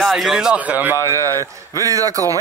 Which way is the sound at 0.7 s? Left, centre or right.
Right.